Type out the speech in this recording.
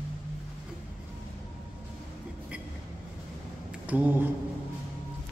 2.